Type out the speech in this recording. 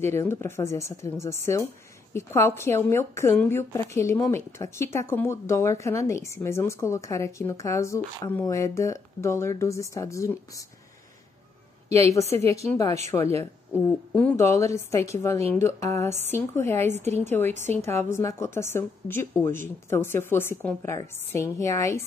Considerando para fazer essa transação e qual que é o meu câmbio para aquele momento. Aqui tá como dólar canadense, mas vamos colocar aqui, no caso, a moeda dólar dos Estados Unidos. E aí você vê aqui embaixo, olha, o 1 dólar está equivalendo a R$ 5,38 na cotação de hoje. Então, se eu fosse comprar R$ 100,